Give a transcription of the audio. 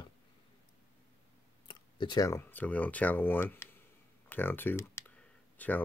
The channel. So we're on channel 1, channel 2, channel